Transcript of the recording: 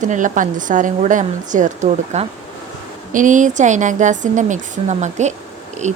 ത്തിനുള്ള പഞ്ചസാരയും കൂടെ നമ്മൾ ചേർത്ത് കൊടുക്കാം. ഇനി ഈ ചൈന ഗ്രാസിന്റെ മിക്സ് നമുക്ക് ഈ